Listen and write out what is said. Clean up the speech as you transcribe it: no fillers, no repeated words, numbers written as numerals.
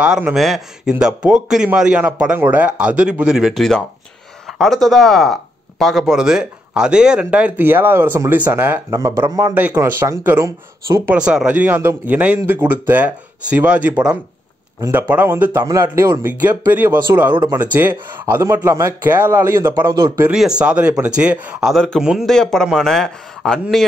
காரணமே இந்த போக்கிரி மாதிரியான படங்களோட அதிரி புதிரி வெற்றி தான். அடுத்ததாக பார்க்க போகிறது அதே 2007 வருஷம் ரிலீஸ் ஆன நம்ம பிரம்மாண்ட இயக்குனர் சங்கரும் சூப்பர் ஸ்டார் ரஜினிகாந்தும் இணைந்து கொடுத்த சிவாஜி படம். இந்த படம் வந்து தமிழ்நாட்டிலேயே ஒரு மிகப்பெரிய வசூல் அறுவடை பண்ணுச்சு. அது மட்டும் இல்லாமல் கேரளாலேயும் இந்த படம் வந்து ஒரு பெரிய சாதனை பண்ணுச்சு. அதற்கு முந்தைய படமான அந்நிய